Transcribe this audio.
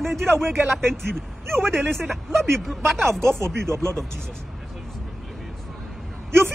Nigeria wey get latent TB. You wey dey listen, no be matter of God forbid or blood of Jesus. You fit.